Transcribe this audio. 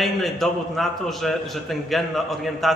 Kolejny dowód na to, że ten gen na orientację.